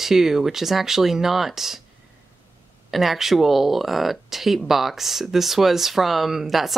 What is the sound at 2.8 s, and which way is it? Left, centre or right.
Speech, centre.